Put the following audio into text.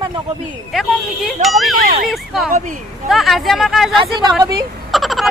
নকবি। এ কম নেকি? নকবি না। প্লিজ কম। নকবি। তো আজি আমাৰ কাৰ্যসূচী নকবি।